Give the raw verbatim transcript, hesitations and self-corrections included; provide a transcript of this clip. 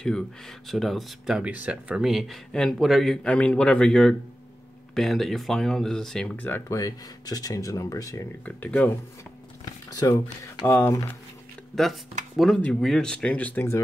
Two. So that'll, that'll be set for me. And whatever you, I mean, whatever your band that you're flying on is the same exact way. Just change the numbers here and you're good to go. So um, that's one of the weird, strangest things I've